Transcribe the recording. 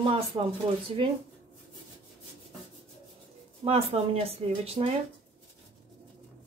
Маслом противень. Масло у меня сливочное.